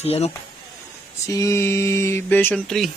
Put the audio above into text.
Si ano, si version 3.